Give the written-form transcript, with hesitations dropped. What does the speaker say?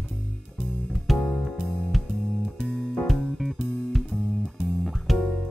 (no speech)